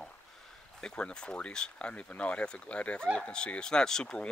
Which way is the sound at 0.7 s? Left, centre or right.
Centre.